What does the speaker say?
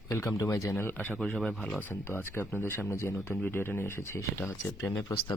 Welcome to my channel. আশা করি সবাই ভালো আছেন। তো আজকে আপনাদের সামনে যে নতুন ভিডিওটা নিয়ে এসেছি সেটা হচ্ছে প্রেমে প্রস্তাব।